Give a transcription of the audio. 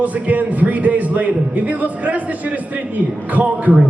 Again 3 days later, І він воскресне через 3 дні, conquering.